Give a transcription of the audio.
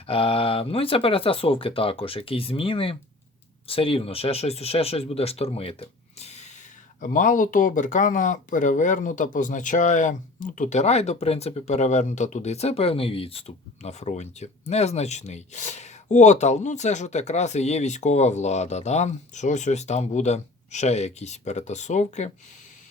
Ну і це перетасовки також, якісь зміни. Все рівно, ще щось буде штормити. Мало того, Беркана перевернута позначає, ну тут і Райдо, в принципі, перевернута туди. Це певний відступ на фронті. Незначний. Отал, ну це ж от якраз і є військова влада, да? Щось ось там буде ще якісь перетасовки.